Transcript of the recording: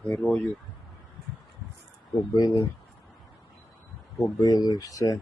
Героїв. Побили, побили все.